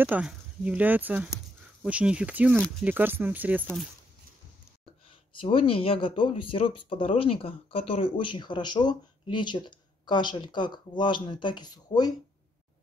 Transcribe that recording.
Это является очень эффективным лекарственным средством. Сегодня я готовлю сироп из подорожника, который очень хорошо лечит кашель как влажный, так и сухой.